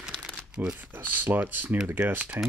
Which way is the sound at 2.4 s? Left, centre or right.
Right.